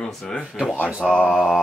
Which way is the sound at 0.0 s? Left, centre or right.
Left.